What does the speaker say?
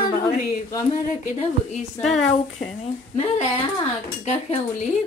ამბავი. იყო, მერე კიდევ ისა. და რა უქენი? მერე აქ გახეული.